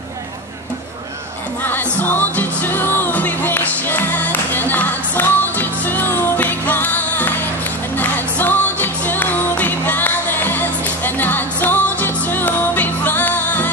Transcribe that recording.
And I told you to be patient, and I told you to be kind, and I told you to be balanced, and I told you to be fine.